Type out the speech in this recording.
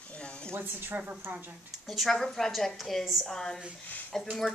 You know. What's the Trevor Project? The Trevor Project is, I've been working.